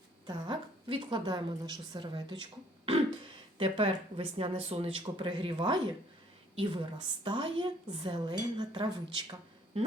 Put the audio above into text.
Так, відкладаємо нашу серветочку. Тепер весняне сонечко пригріває і виростає зелена травичка.